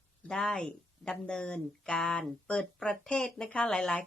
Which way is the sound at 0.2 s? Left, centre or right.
Centre.